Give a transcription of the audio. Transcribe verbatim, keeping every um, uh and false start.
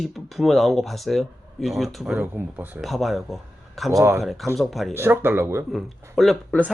부모 나온 거 봤어요? 유, 유튜브로? 아, 아니요, 그건 못 봤어요. 봐봐요, 그거. 감성파리, 감성파리. 칠억 달라고요? 응. 원래 원래.